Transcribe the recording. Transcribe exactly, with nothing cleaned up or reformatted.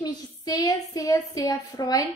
Mich sehr, sehr, sehr freuen.